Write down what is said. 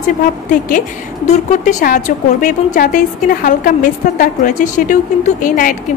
ভাব থেকে দূর করতে সাহায্য করবে এবং যাদের স্কিনে হালকা মেস্তার দাগ রয়েছে সেটাও কিন্তু এই নাইট ক্রিম।